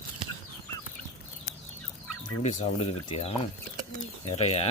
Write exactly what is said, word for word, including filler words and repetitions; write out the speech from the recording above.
எப்படி சாப்பிடுது பத்தியா? நிறைய.